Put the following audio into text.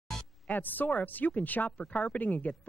At Soreff's, you can shop for carpeting and get